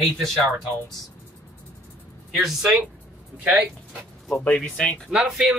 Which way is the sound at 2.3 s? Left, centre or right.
Centre.